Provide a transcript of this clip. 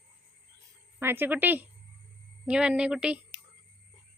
മാച്ചിക്കുട്ടി, ഇങ്ങ് വന്നേ കുട്ടി.